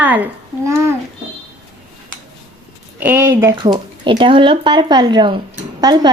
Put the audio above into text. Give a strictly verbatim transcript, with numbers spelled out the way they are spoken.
লাল। এই দেখো, এটা হলো পার্পাল রং, পার্পাল।